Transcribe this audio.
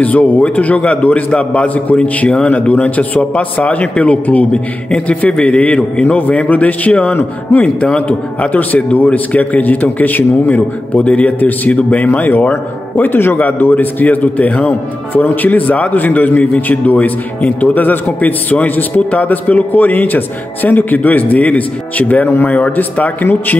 Utilizou 8 jogadores da base corintiana durante a sua passagem pelo clube entre fevereiro e novembro deste ano. No entanto, há torcedores que acreditam que este número poderia ter sido bem maior. 8 jogadores crias do Terrão foram utilizados em 2022 em todas as competições disputadas pelo Corinthians, sendo que 2 deles tiveram um maior destaque no time.